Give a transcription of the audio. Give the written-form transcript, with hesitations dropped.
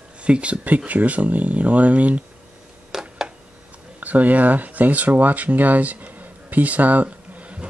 Fakes a picture or something, you know what I mean? So yeah, thanks for watching, guys. Peace out.